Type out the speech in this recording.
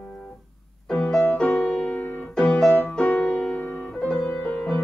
(no speech)